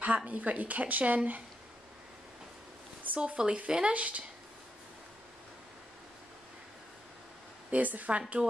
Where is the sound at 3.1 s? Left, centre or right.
Right.